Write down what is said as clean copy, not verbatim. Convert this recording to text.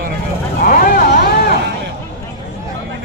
ఆ, ఆ.